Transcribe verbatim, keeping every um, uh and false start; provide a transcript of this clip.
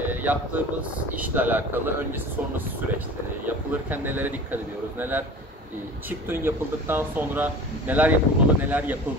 Yaptığımız işle alakalı öncesi sonrası süreçleri, yapılırken nelere dikkat ediyoruz, neler chiptune yapıldıktan sonra neler yapılmalı, neler yapılmamalı.